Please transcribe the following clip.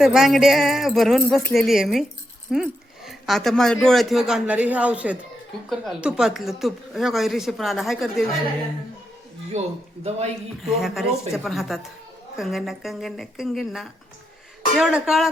बांगड्या भरून बसलेली आहे मी. आता माझ्या डोळ्यात हे घालणारे हे औषध. तुपातलं तूप. हे काय ऋषी पण आला. हाय कर दे ऋषी. यो दवाई की. ह्या का ऋषीच्या पण हातात कंगना कंगना कंगना. एवढा काळा.